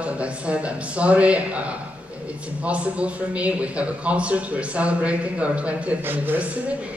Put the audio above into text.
And I said, I'm sorry, it's impossible for me. We have a concert, we're celebrating our 20th anniversary.